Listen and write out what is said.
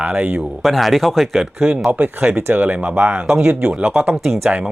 อะไรอยู่ ปัญหาที่เขาเคยเกิดขึ้นเขาเคยไปเจออะไรมาบ้าง ต้องยืดหยุ่นแล้วก็ต้องจริงใจ